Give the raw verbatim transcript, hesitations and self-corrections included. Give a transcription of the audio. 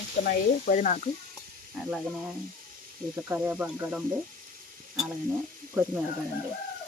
వస్తున్నాయి పుదీనాకు, అలాగనే ఇట్లా కరివేపాకు కూడా ఉంది, అలాగనే కొత్తిమీర కూడా ఉంది.